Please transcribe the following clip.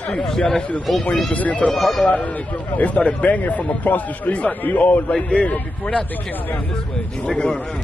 See how that shit is open? You can see into the parking lot. They started banging from across the street. We all right there. Before that, they came around this way. Nigga.